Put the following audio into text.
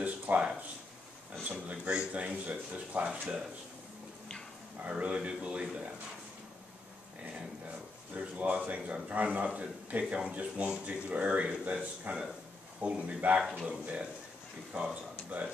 This class and some of the great things that this class does. I really do believe that. And there's a lot of things, I'm trying not to pick on just one particular area that's kind of holding me back a little bit but.